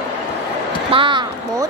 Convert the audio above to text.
3, 4.